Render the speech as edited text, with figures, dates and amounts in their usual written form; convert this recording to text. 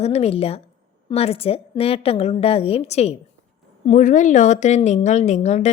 മറിച്ച് നേട്ടങ്ങളുണ്ടാകുകയും ചെയ്യും. മുഴുവൻ ലോകത്തിനും നിങ്ങൾ നിങ്ങളുടെ